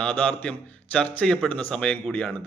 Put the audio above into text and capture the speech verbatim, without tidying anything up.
യാഥാർത്ഥ്യം ചർച്ച ചെയ്യപ്പെടുന്ന സമയം കൂടിയാണിത്.